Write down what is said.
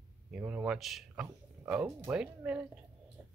You want to watch? Oh, wait a minute.